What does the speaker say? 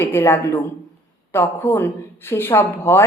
পেতে লাগলুম। তখন সেসব ভয়।